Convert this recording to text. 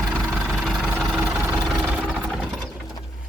(no speech)